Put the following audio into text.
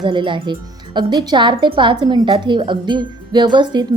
झालेलं आहे. अगदी 4 ते 5 मिनिटात हे अगदी व्यवस्थित.